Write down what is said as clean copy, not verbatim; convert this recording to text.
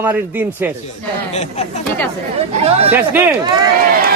দিন শেষ। ঠিক আছে। শেষ নেই।